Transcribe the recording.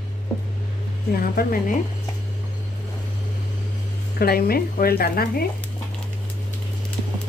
यहाँ पर मैंने कढ़ाई में ऑयल डाला है।